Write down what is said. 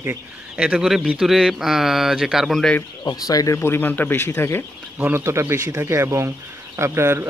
এতে করে ভিতরে যে কার্বন ডাই অক্সাইডের পরিমাণটা বেশি থাকে, ঘনত্বটা বেশি থাকে এবং আপনার